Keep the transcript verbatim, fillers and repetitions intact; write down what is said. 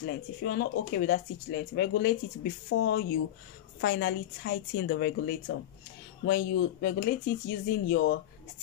Length. If you are not okay with that stitch length, regulate it before you finally tighten the regulator. When you regulate it using your